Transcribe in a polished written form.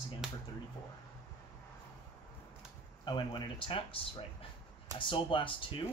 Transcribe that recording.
Again for 34. Oh, and when it attacks, right, I Soul Blast 2.